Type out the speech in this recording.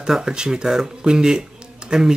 Al cimitero, quindi è migliore.